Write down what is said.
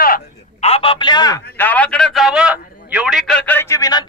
आपापल्या गावाकडे जावं एवढी कळकळीची विनंती.